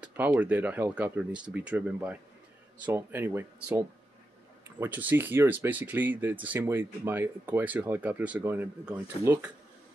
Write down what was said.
power that a helicopter needs to be driven by. So anyway, so what you see here is basically the same way my coaxial helicopters are going to look.